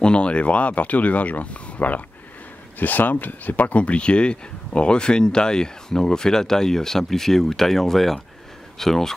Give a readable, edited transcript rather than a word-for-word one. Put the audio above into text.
On en enlèvera à partir du 20 juin. Voilà. C'est simple, c'est pas compliqué. On refait une taille, donc on fait la taille simplifiée ou taille en verre, selon ce